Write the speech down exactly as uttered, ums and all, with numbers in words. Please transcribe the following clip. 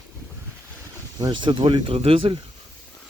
Значить, це два літри дизель.